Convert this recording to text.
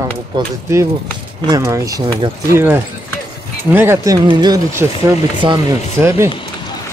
U pozitivu, nema više negative. Negativni ljudi će se ubiti sami od sebi.